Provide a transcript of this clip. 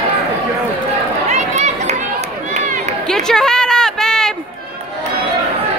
Get your head up, babe.